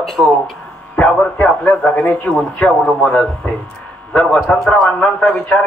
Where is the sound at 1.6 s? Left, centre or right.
Left.